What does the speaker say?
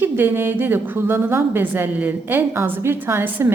Deneyde de kullanılan bezelyelerin en az bir tanesi.